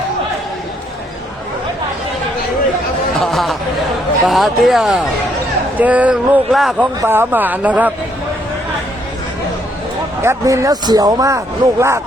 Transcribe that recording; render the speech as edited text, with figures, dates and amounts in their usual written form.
ป๋าเตี้ย เจอลูกลากของป๋าหมานนะครับ แอดมินแล้วเสียวมาก ลูกลาก